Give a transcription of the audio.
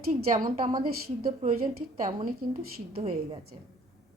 ঠিক যেমনটা আমাদের সিদ্ধ প্রয়োজন ঠিক তেমনই কিন্তু সিদ্ধ হয়ে গেছে।